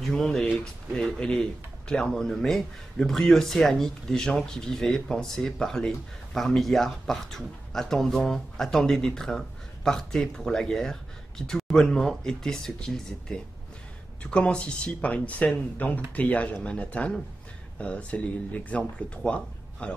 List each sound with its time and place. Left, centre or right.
0.0 s speech: centre